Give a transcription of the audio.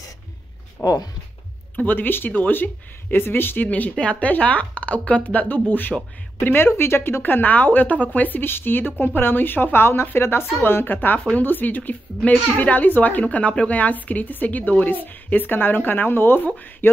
Ó, eu vou de vestido hoje. Esse vestido, minha gente, tem até já o canto do bucho, ó. Primeiro vídeo aqui do canal, eu tava com esse vestido comprando um enxoval na Feira da Sulanca, tá? Foi um dos vídeos que meio que viralizou aqui no canal pra eu ganhar inscritos e seguidores. Esse canal era um canal novo e eu